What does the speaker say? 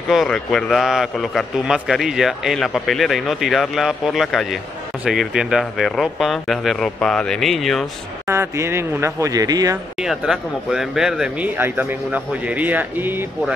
Recuerda colocar tu mascarilla en la papelera y no tirarla por la calle. Conseguir tiendas de ropa, tiendas de ropa de niños. Tienen una joyería. Y atrás, como pueden ver de mí, hay también una joyería y por